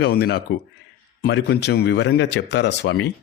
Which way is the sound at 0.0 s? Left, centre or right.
Left.